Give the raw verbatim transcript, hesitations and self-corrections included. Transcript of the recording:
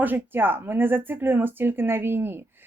Життя. Ми не зациклюємось тільки на війні.